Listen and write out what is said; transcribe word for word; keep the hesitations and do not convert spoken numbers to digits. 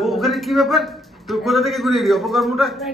ওখানে কি ব্যাপার? তুই কোথা থেকে ঘুরে এলি অপকর্মটা?